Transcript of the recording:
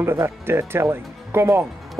Onto that telly. Come on.